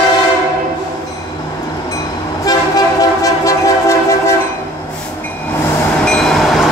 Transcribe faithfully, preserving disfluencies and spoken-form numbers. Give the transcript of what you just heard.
(no speech)